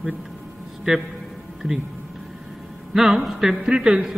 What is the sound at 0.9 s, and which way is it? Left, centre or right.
Speech, centre.